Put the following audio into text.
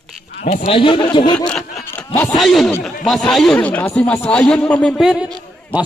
Mas Ayun cukup. Mas Ayun, masih Mas Ayun memimpin. Mas